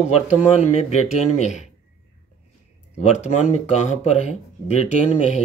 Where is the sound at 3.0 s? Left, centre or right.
Left.